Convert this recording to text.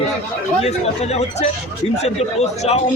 নিয়ে আসা যা হচ্ছে ডিম সেদ্ধ, টোস্ট, চা।